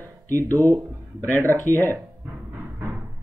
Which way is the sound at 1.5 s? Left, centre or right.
Left.